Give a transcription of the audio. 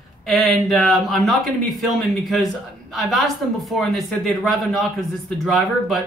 And I'm not going to be filming because I've asked them before and they said they'd rather not because it's the driver, but